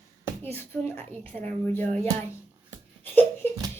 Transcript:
Yusuf'un yükselen burcu yay.